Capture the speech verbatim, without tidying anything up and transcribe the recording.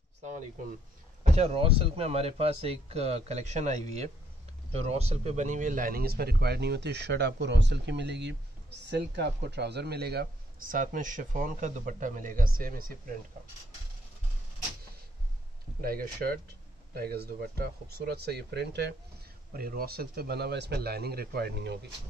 अस्सलाम। अच्छा, raw silk में हमारे पास एक कलेक्शन आई हुई है जो रॉ सिल्क पे बनी हुई है। लाइनिंग इसमें रिक्वायर्ड नहीं होती। शर्ट आपको रॉ सिल्क की मिलेगी, सिल्क का आपको ट्राउज़र मिलेगा, साथ में शिफॉन का दुपट्टा मिलेगा, सेम इसी प्रिंट का। टाइगर शर्ट, टाइगर्स दुपट्टा, खूबसूरत सा ये प्रिंट है और ये रॉ सिल्क पे बना हुआ है, इसमें लाइनिंग रिक्वायर्ड नहीं होगी।